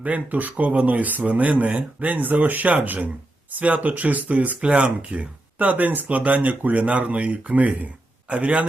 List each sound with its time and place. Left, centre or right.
0.0 s a man's voice: right